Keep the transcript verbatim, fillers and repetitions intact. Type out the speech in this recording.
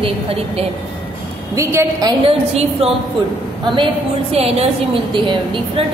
खरीदते हैं। We get energy from food. हमें फूड से एनर्जी मिलती है। डिफरेंट।